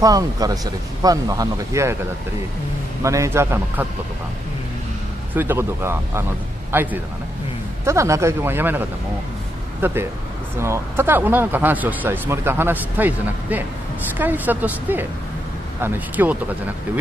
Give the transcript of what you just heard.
ファンからしたらファンの反応が冷ややかだったり、マネージャーからもカットとか、そういったことが相次いだからね。ただ中居君はやめなかったもん。だってただ女の子の話をしたい、下ネタ話したいじゃなくて、司会者として卑怯とかじゃなくて。